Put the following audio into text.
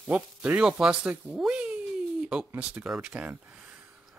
Whoop, there you go, plastic. Whee! Oh, missed the garbage can.